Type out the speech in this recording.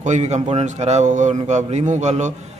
कोई भी कंपोनेंट्स ख़राब होगा उनको आप रिमूव कर लो।